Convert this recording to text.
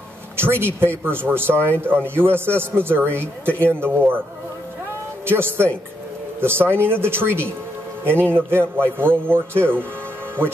Treaty papers were signed on the USS Missouri to end the war. Just think, the signing of the treaty ending an event like World War II, which